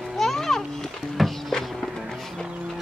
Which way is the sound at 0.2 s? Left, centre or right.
Centre.